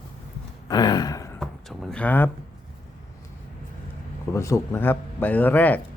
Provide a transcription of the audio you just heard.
ชมกันครับ คนวันศุกร์นะครับ ใบแรก